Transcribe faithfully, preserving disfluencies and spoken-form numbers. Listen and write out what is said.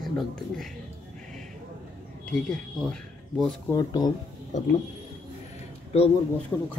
रख देंगे, ठीक है। और बॉस्को और टॉम अपना, टॉम और बॉस्को तो।